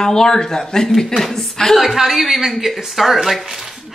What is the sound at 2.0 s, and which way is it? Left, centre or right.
Speech, centre.